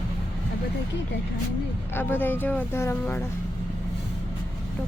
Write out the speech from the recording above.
આ બધા કે ટાઢાણે નહીં. આ બધા જો ધરમવાળા.